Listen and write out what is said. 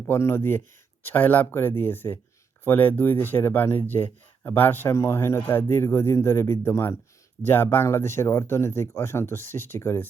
পণ্য দিয়ে সয়লাব করে দিয়েছে। ফলে দুই দেশের বাণিজ্যে ভারসাম্যহীনতা দীর্ঘদিন ধরে বিদ্যমান, যা বাংলাদেশের অর্থনৈতিক অসন্তোষ সৃষ্টি করেছে।